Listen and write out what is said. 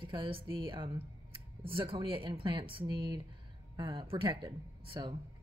Because the zirconia implants need protected. So.